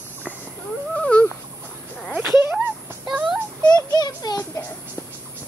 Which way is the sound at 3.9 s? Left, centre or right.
Left.